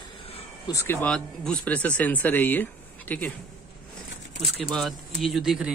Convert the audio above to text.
उसके बाद boost pressure sensor है ये, ठीक है। उसके बाद ये जो देख रहे हैं।